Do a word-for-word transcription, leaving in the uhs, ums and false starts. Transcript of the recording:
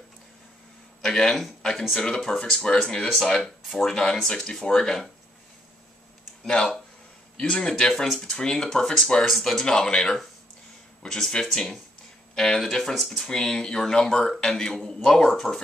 Again, I consider the perfect squares on either side, forty-nine and sixty-four again. Now, using the difference between the perfect squares as the denominator, which is fifteen, and the difference between your number and the lower perfect